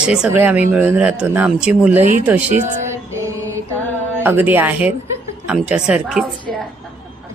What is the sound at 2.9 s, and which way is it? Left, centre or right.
Music, centre.